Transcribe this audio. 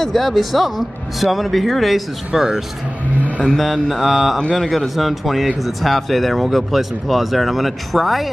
It's got to be something. So I'm going to be here at Ace's first, and then I'm going to go to Zone 28 because it's half day there, and we'll go play some claws there. And I'm going to try